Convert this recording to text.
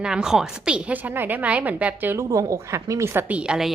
นำขอสติให้ฉันหน่อยได้ไหมเหมือนแบบเจอลูกดวงอกหักไม่มีสติอะไร